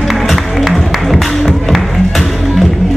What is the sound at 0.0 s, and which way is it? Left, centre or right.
Music, centre.